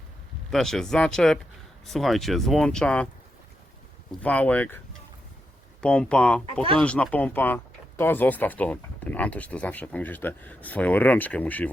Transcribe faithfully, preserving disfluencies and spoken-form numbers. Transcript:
Też jest zaczep. Słuchajcie, złącza, wałek, pompa, potężna pompa. To zostaw to. Ten Antoś to zawsze tam gdzieś tę swoją rączkę musi.